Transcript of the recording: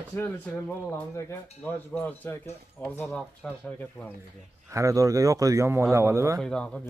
Chiroyli chiroyli mol olamiz aka, iloji boricha aka, arzonroq chiqarishga harakat qilamiz aka. Xaridorga yoqadigan mollar olib, Yoqadigan qilib.